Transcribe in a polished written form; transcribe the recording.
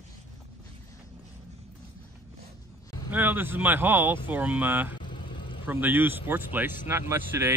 Well, this is my haul from the used sports place. Not much today.